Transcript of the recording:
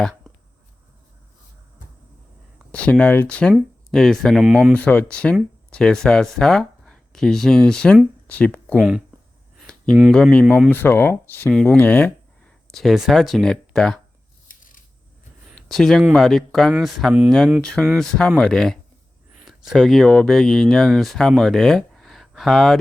친할친, 여기서는 몸소친, 제사사, 기신신, 집궁. 임금이 몸소 신궁에 제사 지냈다. 지정마립간 3년 춘 3월에 서기 502년 3월에.